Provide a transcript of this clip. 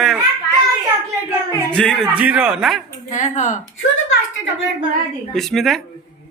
Zero না? হ্যাঁ হ্যাঁ। শুধু 5টা চকলেট। স্মিতা?